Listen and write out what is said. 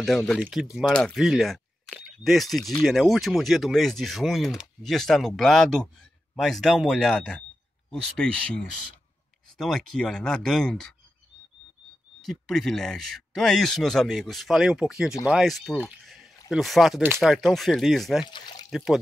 Nadando ali, que maravilha deste dia, né? Último dia do mês de junho, o dia está nublado, mas dá uma olhada, os peixinhos estão aqui, olha, nadando. Que privilégio. Então é isso, meus amigos. Falei um pouquinho demais pelo fato de eu estar tão feliz, né? De poder.